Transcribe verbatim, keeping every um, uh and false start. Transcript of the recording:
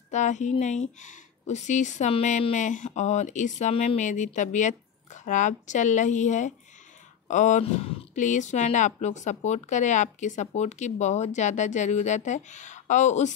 ही नहीं उसी समय में, और इस समय मेरी तबीयत ख़राब चल रही है। और प्लीज़ फ्रेंड आप लोग सपोर्ट करें, आपकी सपोर्ट की बहुत ज़्यादा ज़रूरत है। और उस।